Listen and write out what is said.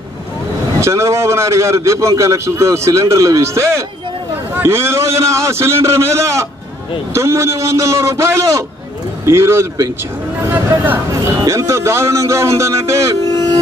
చంద్రబాబు నాయుడు గారు దీపం కనెక్షన్తో సిలిండర్లు ఇస్తే ఈ రోజున ఆ సిలిండర్ మీద 900 రూపాయలు ఈ రోజు పెంచారు. ఎంత దారుణంగా ఉందనంటే.